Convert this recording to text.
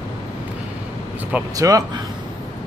There's a pop the two up.